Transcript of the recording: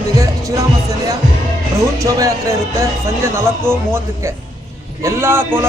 ಶ್ರೀರಾಮ ಸೇನೆಯ ಬೃಹತ್ ಶೋಭಾಯಾತ್ರೆ ಇರುತ್ತೆ ಸಂಜೆ 4:30ಕ್ಕೆ. ಎಲ್ಲ ಕೋಲಾರ.